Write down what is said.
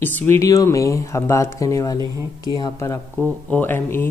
इस वीडियो में हम बात करने वाले हैं कि यहाँ पर आपको OME।